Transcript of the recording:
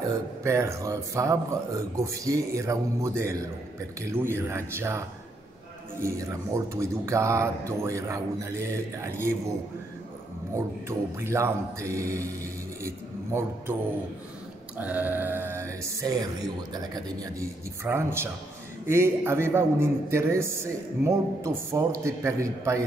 Per Fabre, Gauffier era un modello, perché lui era molto educato, era un allievo molto brillante e molto serio dell'Accademia di Francia e aveva un interesse molto forte per il paese.